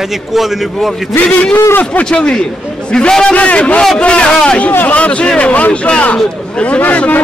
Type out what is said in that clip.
Я ніколи не вбивав дітей. Ви війну розпочали! І зараз наші хлопці лягають!